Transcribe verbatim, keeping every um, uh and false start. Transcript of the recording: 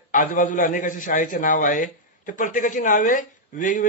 आजूबाजूला अनेक अशा शाळेचे नाव आहे, ते प्रत्येकाची नावे वेगवेगळी.